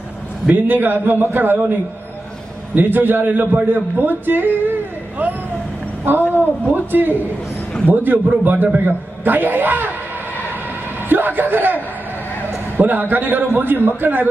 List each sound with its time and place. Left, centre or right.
0.5 s a man's voice: right
2.7 s a man's voice: right
11.1 s a man's voice: right